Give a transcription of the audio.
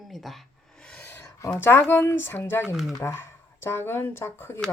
작은 상작입니다. 작은 작 크기가.